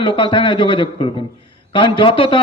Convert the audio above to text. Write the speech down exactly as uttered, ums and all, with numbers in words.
Local থানায় যোগাযোগ করবেন, কারণ যত।